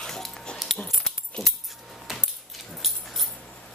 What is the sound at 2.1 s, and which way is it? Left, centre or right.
Keys jangling, centre.